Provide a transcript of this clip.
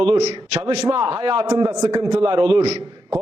Olur. Çalışma hayatında sıkıntılar olur.